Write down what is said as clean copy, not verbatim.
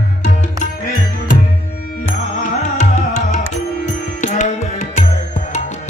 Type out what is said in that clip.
ठेवूनिया.